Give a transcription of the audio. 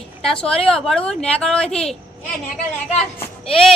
તાર સોરી વાપરવું નેકળ હોયથી. એ નેકળ નેકળ. એ.